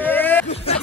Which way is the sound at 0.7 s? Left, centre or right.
Left.